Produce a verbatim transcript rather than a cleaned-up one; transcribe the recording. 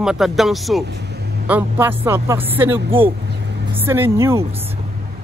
Danso, en passant par Sénégo, SeneNews.